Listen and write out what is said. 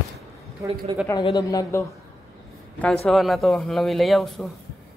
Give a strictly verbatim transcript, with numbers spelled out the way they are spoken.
થોડીક થોડીક અટાણે ગદબ નાખ દઉં. કાલ સવારના તો નવી લઈ આવશું.